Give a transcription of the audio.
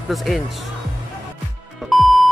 Inch.